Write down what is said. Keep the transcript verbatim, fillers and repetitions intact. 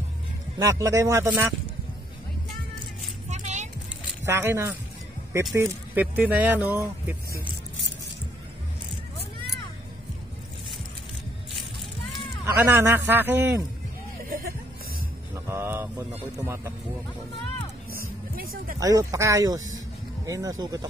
Nak, lagay mo nga to, nak. Sa akin? Sa akin ah. fifty, fifty na yan, oh. fifty. Aka na, nak, sa akin. Nakakon ako, tumatakbo ako. May sugat. Ayos, pakiayos. Eh, nasugat ako.